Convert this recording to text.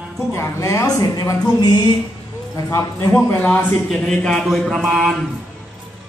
ทุกอย่างแล้วเสร็จในวันพรุ่งนี้นะครับ ในห้วงเวลา 17 นาฬิกาโดยประมาณ